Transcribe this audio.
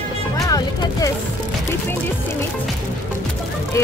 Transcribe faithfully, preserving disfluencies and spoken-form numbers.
Wow, look at this. Between this simit.